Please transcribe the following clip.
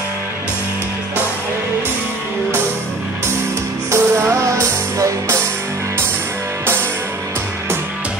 'Cause I hate you. So does fate.